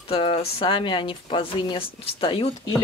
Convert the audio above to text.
Сами они в пазы не встают или